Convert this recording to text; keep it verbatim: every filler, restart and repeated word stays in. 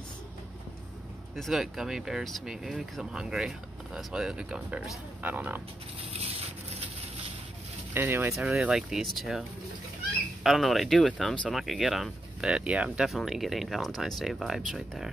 These look like gummy bears to me. Maybe because I'm hungry. That's why they look like gummy bears. I don't know. Anyways, I really like these two. I don't know what I do with them, so I'm not gonna get them. But yeah, I'm definitely getting Valentine's Day vibes right there.